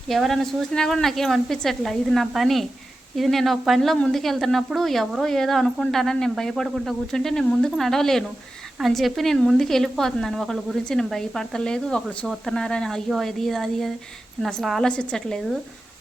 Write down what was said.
ఎవరైనా చూసినా కూడా నాకేం అనిపించట్లే. ఇది నా పని. ఇది నేను ఒక పనిలో ముందుకు వెళ్తున్నప్పుడు ఎవరో ఏదో అనుకుంటారని నేను భయపడుకుంటూ కూర్చుంటే నేను ముందుకు నడవలేను అని చెప్పి నేను ముందుకు వెళ్ళిపోతున్నాను. ఒకళ్ళ గురించి నేను భయపడతలేదు, ఒకళ్ళు చూస్తున్నారని అయ్యో అది అది నేను అసలు ఆలోచించట్లేదు.